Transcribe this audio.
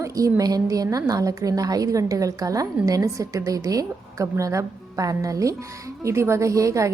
ಈ ಮೆಹಂದಿಯನ್ನು 4ರಿಂದ 5 ಗಂಟೆಗಳ ಕಾಲ ನೆನೆಸಿಟ್ಟಿದ್ದೆ ಇದೇ ಕಬ್ಬಣದ ಪ್ಯಾನ್ನಲ್ಲಿ. ಇದಿವಾಗ ಹೇಗಾಗಿದೆ.